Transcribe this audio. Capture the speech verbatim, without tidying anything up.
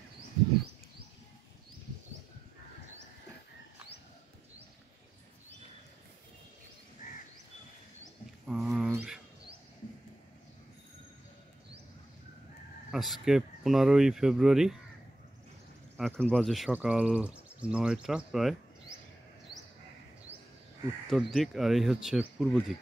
আর আজকে পনেরোই ফেব্রুয়ারি, এখন বাজে সকাল নয়টা প্রায়। উত্তর দিক আর এই হচ্ছে পূর্ব দিক।